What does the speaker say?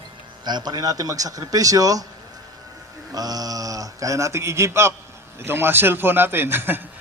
Kaya pa rin natin magsakripisyo. Kaya natin i-give up itong mga cellphone natin.